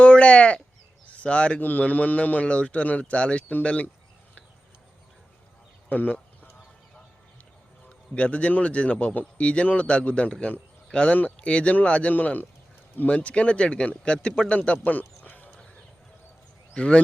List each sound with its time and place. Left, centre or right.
0.0 s sheep: left
1.0 s speech: left
1.6 s a man's voice: left
5.9 s a sound: left
7.9 s a man's voice: left
14.9 s a sound: left
16.7 s speech: left